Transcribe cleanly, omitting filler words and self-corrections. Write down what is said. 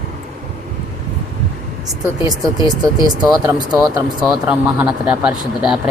స్తుతి స్తుతి స్తుతి, స్తోత్రం స్తోత్రం స్తోత్రం. మహోన్నతుడా, పరిశుద్ధుడా.